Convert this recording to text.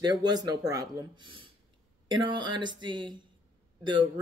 There was no problem. In all honesty, the